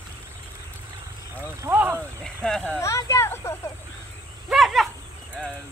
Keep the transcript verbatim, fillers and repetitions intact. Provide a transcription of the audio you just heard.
रे रे।